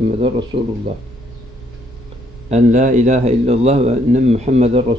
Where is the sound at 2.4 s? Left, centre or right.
Right.